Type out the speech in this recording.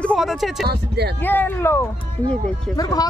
बहुत अच्छे अच्छे। ये लो, ये देखिए। मेरे को।